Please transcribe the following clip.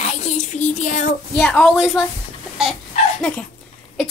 Like this video. Yeah, always like. Okay. It's